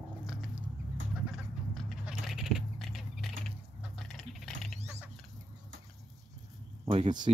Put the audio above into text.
Well, you can see